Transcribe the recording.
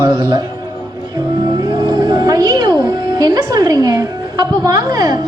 வரதில்லை. ஐயோ, என்ன சொல்றீங்க? அப்ப வாங்க.